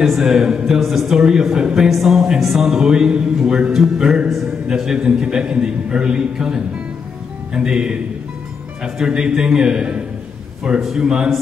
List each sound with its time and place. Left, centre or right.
0.2 s speech: centre
2.7 s speech: centre
10.6 s speech: centre